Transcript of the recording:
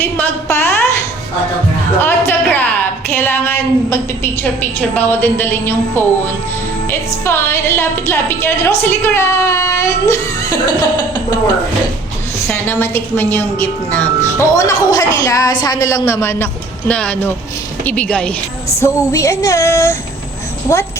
Magpa? Autograph. Autograph. Kailangan magpi-picture-picture. Bawal din dalhin yung phone. It's fine. Ang lapit-lapit niya. Doon ako sa likuran. Sana matikman yung gift namin. Oo, nakuha nila. Sana lang naman na ano, ibigay. So, uwi na. What